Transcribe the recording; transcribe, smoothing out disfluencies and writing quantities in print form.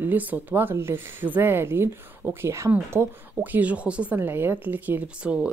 Les sautoirs اللي غزالين وكيحمقوا وكيجوا خصوصا العيالات اللي كيلبسوا.